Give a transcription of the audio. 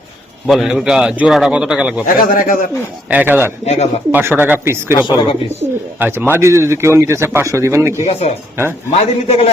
বলেন এবার জোড়াটা কত টাকা লাগবে? 1000, 1000। 1000? 1000। 500 টাকা পিস করে পড়লো। 500 টাকা পিস। আচ্ছা, মাদি যদি কেউ নিতে চায় 500 দিবেন নাকি? ঠিক আছে। হ্যাঁ। মাদি নিতে গেলে।